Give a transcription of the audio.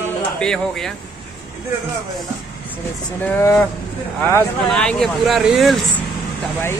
पे हो गया। चलो चलो आज बनाएंगे पूरा रील्स। भाई।